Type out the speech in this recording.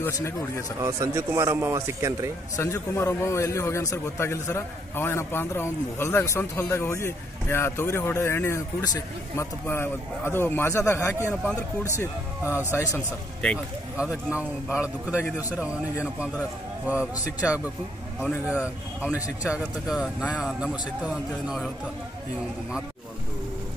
ವರ್ಷನಾಗ ಹುಡುಗಿ ಸರ್. ಸಂಜು ಕುಮಾರ್ ಅಂಬವ ಸಿಕ್ಕೇನ್ರಿ? ಸಂಜು ಕುಮಾರ್ ಒಬ್ಬ ಎಲ್ಲಿ ಹೋಗ್ಯಾನ ಸರ್ ಗೊತ್ತಾಗಿಲ್ಲ ಸರ್. ಅವ ಏನಪ್ಪಾ ಅಂದ್ರೆ ಅವ್ನು ಹೊಲದಾಗ, ಸ್ವಂತ ಹೊಲದಾಗ ಹೋಗಿ ತೊಗರಿ ಹೊಡೆ ಎಣ್ಣೆ ಕೂಡಿಸಿ ಮತ್ತು ಅದು ಮಾಜಾದಾಗ ಹಾಕಿ ಏನಪ್ಪಾ ಅಂದ್ರೆ ಕೂಡಿಸಿ ಸಾಯಿಸನ್ ಸರ್. Thank. ಅದಕ್ಕೆ ನಾವು ಬಹಳ ದುಃಖದಾಗಿದ್ದೀವಿ ಸರ್. ಅವನಿಗೆ ಏನಪ್ಪಾ ಅಂದ್ರೆ ಶಿಕ್ಷೆ ಆಗಬೇಕು. ಅವನಿಗೆ ಶಿಕ್ಷೆ ಆಗತಕ್ಕ ನ್ಯಾಯ ನಮಗೆ ಸಿಗ್ತದ ಅಂತೇಳಿ ನಾವು ಹೇಳ್ತಾ ಈ ಒಂದು ಮಾತು. ಒಂದು.